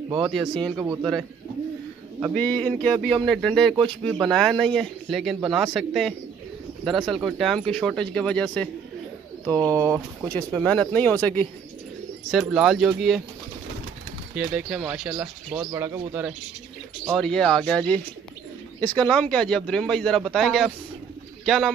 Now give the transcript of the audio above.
बहुत ही हसीन कबूतर है। अभी इनके अभी हमने डंडे कुछ भी बनाया नहीं है, लेकिन बना सकते हैं। दरअसल कोई टाइम की शॉर्टेज की वजह से तो कुछ इस पर मेहनत नहीं हो सकी। सिर्फ लाल जोगी है। ये देखें माशाल्लाह बहुत बड़ा कबूतर है। और ये आ गया जी, इसका नाम क्या है जी अब्दुर्रहीम भाई, ज़रा बताएंगे आप क्या नाम?